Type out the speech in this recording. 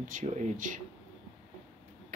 What's your age?